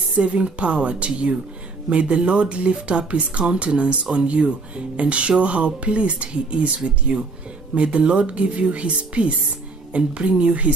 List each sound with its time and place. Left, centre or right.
0.1 s speech: right